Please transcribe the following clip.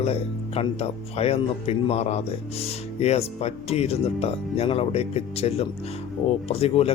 കണ്ട് ഭയന്ന് പിന്മാറാതെ, യെസ്, പറ്റിയിരുന്നിട്ട് ഞങ്ങളവിടേക്ക് ചെല്ലും. പ്രതികൂല.